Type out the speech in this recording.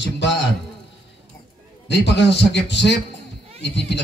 Simbaan. Naipakasagepsep iti.